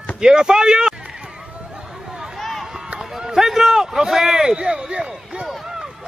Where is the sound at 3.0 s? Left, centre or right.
Centre.